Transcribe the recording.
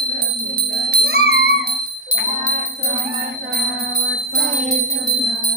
वक्रतुंड त्रिनयना, दास रामाचा वाट पाहे सजना.